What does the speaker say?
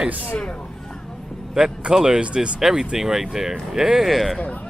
Nice. That color is just everything right there. Yeah.